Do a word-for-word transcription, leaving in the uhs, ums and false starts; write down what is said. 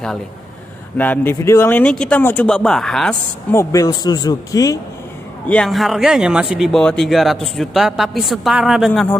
Sekali. Dan di video kali ini kita mau coba bahas mobil Suzuki yang harganya masih di bawah tiga ratus juta tapi setara dengan